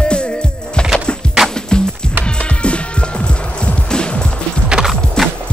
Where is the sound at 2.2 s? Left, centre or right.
Left.